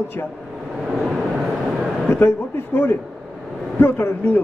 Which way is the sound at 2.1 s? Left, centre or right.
Left.